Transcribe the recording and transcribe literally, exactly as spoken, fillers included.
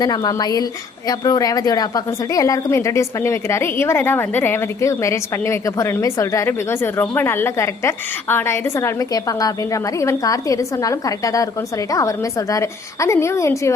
நம்ம மயில், அப்புறம் ரேவதியோட அப்பாக்குன்னு சொல்லிட்டு எல்லாருக்குமே இன்ட்ரடியூஸ் பண்ணி வைக்கிறாரு. இவரை தான் வந்து ரேவதிக்கு மேரேஜ் பண்ணி வைக்க போறேன்னு சொல்றாரு. Because இவர் ரொம்ப நல்ல கேரக்டர், நான் எது சொன்னாலுமே கேட்பாங்க அப்படின்ற மாதிரி. ஈவன் கார்த்தி எது சொன்னாலும் கரெக்டாக தான் இருக்கும்னு சொல்லிட்டு அவருமே சொல்றாரு. அந்த நியூ என்ட்ரி.